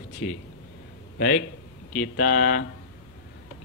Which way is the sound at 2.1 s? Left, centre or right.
Left.